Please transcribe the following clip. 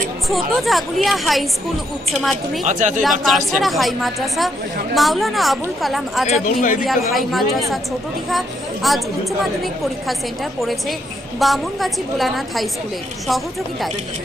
ছোট Jagulia high school উচ্চ মাধ্যমিক, কালসারা হাই মাদ্রাসা, মাওলানা আবুল কালাম আজাদ মেমোরিয়াল হাই মাদ্রাসা ছোটডিহা আজ উচ্চ মাধ্যমিক পরীক্ষা সেন্টার পড়েছে বামনগাছি ভোলানাথ হাই স্কুলের সহযোগিতায়।